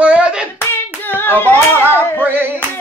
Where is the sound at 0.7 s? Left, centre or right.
Left.